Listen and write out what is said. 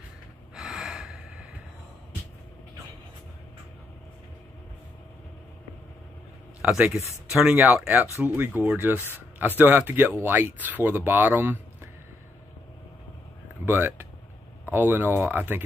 I think it's turning out absolutely gorgeous. I still have to get lights for the bottom, but all in all, I think